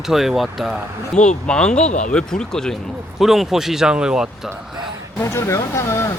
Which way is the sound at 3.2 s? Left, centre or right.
Centre.